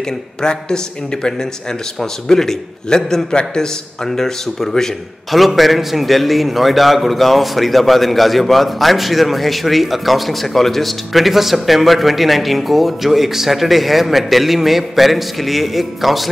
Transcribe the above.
Can practice independence and responsibility. Let them practice under supervision. Hello parents in Delhi, Noida, Gurgaon, Faridabad and Ghaziabad. I am Shridhar Maheshwari, a counseling psychologist. 21st September 2019 को, जो एक Saturday है, मैं दिल्ली में parents के लिए एक counselling